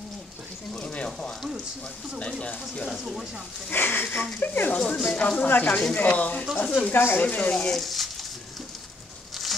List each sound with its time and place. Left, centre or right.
0.7 s frying: left
2.4 s speech: left
3.7 s speech: left
5.0 s speech: left
7.2 s speech: left
7.6 s a sound: centre
9.3 s a sound: centre